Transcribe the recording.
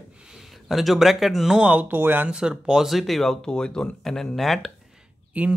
અને જો બ્રેકેટ ન આવતો હોય, આન્સર પોઝિટિવ આવતું હોય, તો એને નેટ.